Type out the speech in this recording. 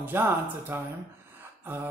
John at the time.